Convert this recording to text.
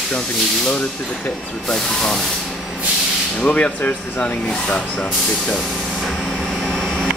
Drones are going to be loaded to the tits with bike components. And we'll be upstairs designing new stuff, so stay stoked.